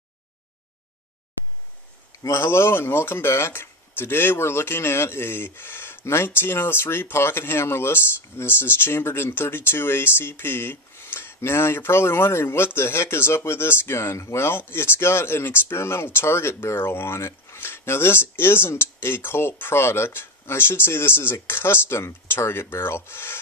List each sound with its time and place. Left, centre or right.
2.1 s speech: left